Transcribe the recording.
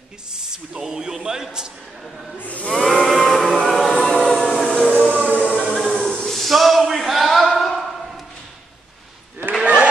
Hiss with all your might. So we have.